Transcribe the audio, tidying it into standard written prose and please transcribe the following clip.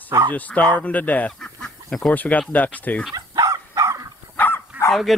Is just starving to death. And of course, we got the ducks too. Have a good